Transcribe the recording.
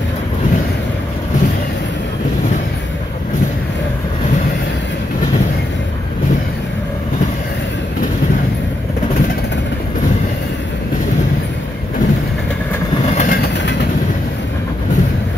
(no speech)